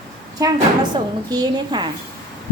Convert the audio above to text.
ช่างเขามาส่งเมื่อกี้นี่ค่ะ